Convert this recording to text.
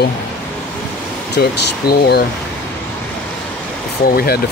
To explore before we head to